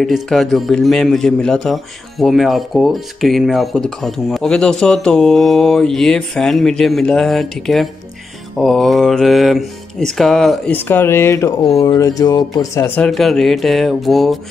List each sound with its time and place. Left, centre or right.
0.0 s a man's voice: centre